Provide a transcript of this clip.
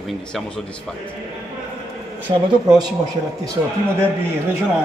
Quindi siamo soddisfatti. Sabato prossimo c'è l'atteso primo derby regionale.